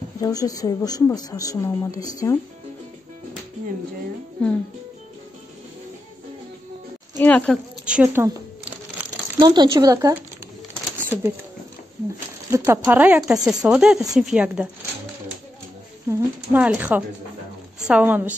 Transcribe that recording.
Ира уже соҳибошон ба саршон омадастиян. Ин ака чиётон? Номтон чӣ буд, ака? Субит. Дута пара, якта сесола, якта синфи якда. Майли, хоб. Саломат бошед.